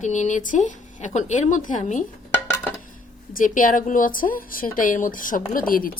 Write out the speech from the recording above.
নিয়ে নিয়েছি। এখন এর মধ্যে আমি যে পেয়ারাগুলো আছে সেটা এর মধ্যে সবগুলো দিয়ে দিচ্ছি।